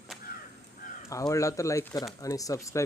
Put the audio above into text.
आवडला तर लाईक करा आणि सबस्क्राईब.